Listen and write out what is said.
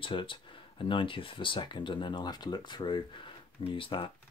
At a 90th of a second, and then I'll have to look through and use that.